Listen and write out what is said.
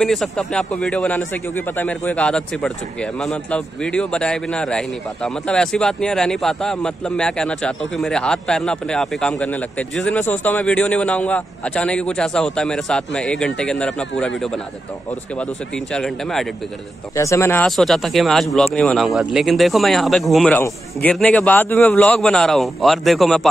नहीं सकता अपने आप को वीडियो बनाने से, क्योंकि पता है मेरे को एक आदत सी पड़ चुकी है। मैं मतलब वीडियो बनाए बिना रह ही नहीं पाता। मतलब ऐसी बात नहीं है रह नहीं पाता, मतलब मैं कहना चाहता हूँ कि मेरे हाथ पैर ना अपने आप ही काम करने लगते हैं। जिस दिन मैं सोचता हूँ मैं वीडियो नहीं बनाऊंगा, अचानक ही कुछ ऐसा होता है मेरे साथ, मैं 1 घंटे के अंदर अपना पूरा वीडियो बना देता हूँ और उसके बाद उसे 3-4 घंटे में एडिट भी कर देता हूँ। जैसे मैंने आज सोचा था कि मैं आज ब्लॉग नहीं बनाऊंगा, लेकिन देखो मैं यहाँ पे घूम रहा हूँ, गिरने के बाद भी मैं ब्लॉग बना रहा हूँ। और देखो मैं